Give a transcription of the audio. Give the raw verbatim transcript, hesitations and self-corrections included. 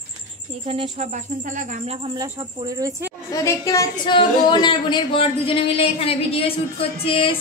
এখানে সব বাসন থালা গামলা ফামলা সব পড়ে রয়েছে। তো দেখতে পাচ্ছ বোন আর বোনের বর দুজনে মিলে এখানে ভিডিও শুট করছে।